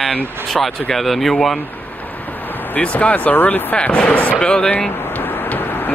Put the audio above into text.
And try to get a new one. These guys are really fast. This building.